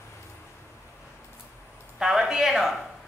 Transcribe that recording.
තව තියෙනවා.